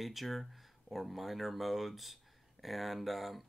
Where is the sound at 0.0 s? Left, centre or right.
Centre.